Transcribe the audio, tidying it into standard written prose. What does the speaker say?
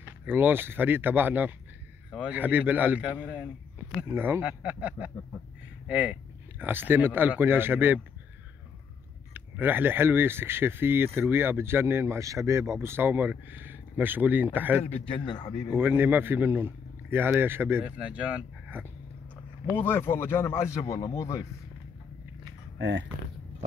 رولانس الفريق تبعنا حبيب القلب. الكاميرا يعني. نعم. إيه. عسلامة قلبكم يا شباب. رحلة حلوة استكشافية ترويقة بتجنن مع الشباب أبو سومر مشغولين تحت. بتجنن حبيبي. وإني ما في منهم. يا هلا يا شباب. ضيفنا جان. مو ضيف والله، جان معذب والله، مو ضيف. إيه.